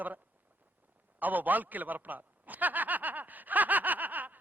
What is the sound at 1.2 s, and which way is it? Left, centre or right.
A man's voice, right.